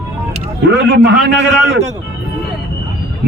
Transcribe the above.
ఈరోజు మహానగరాలు.